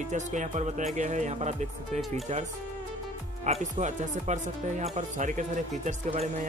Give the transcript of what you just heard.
Features को यहाँ पर बताया गया है। यहाँ पर आप देख सकते हैं फीचर्स, आप इसको अच्छा से पढ़ सकते हैं। यहाँ पर सारे के सारे फीचर्स के बारे में।